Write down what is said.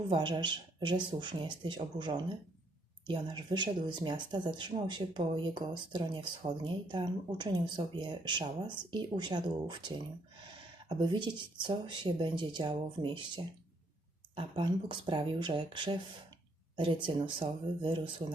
Uważasz, że słusznie jesteś oburzony? Jonasz wyszedł z miasta, zatrzymał się po jego stronie wschodniej, tam uczynił sobie szałas i usiadł w cieniu, aby widzieć, co się będzie działo w mieście. A Pan Bóg sprawił, że krzew rycynusowy wyrósł.